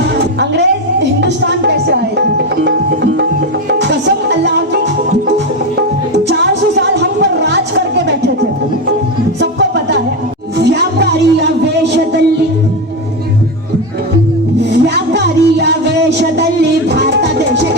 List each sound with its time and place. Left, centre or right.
0.3 s speech: right
2.6 s tabla: right
3.7 s music: right
6.2 s a sound: right
9.4 s music: right
10.6 s a sound: right
14.7 s music: right